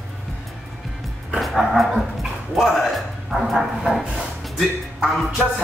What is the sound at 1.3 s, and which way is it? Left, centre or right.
Dog, centre.